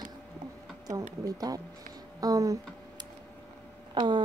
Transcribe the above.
Don't read that.